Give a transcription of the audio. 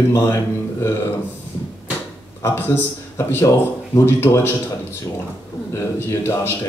In meinem Abriss habe ich auch nur die deutsche Tradition hier darstellen.